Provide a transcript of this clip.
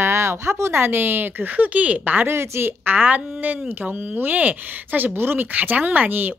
화분 안에 그 흙이 마르지 않는 경우에 사실 무름이 가장 많이